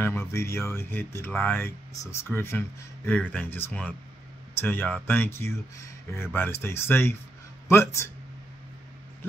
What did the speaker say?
My video, hit the like, subscription, everything. Just want to tell y'all thank you. Everybody stay safe. But